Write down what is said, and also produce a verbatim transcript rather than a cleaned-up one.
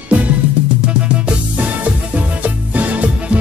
(no speech)